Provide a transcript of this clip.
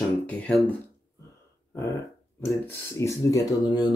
Chunky head. But it's easy to get on.